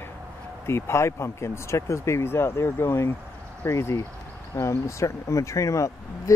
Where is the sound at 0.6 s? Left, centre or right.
Left.